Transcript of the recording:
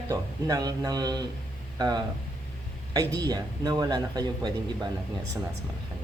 Ng idea na wala na kayong pwedeng ibanat nga sa nasa Malacanang.